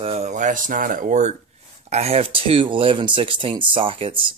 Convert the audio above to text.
Last night at work, I have two 11/16 sockets.